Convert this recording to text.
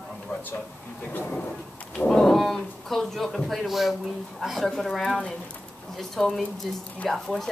On the right side. Can you take us through that? Well, Coach drew up the play to where I circled around and just told me, just you got 4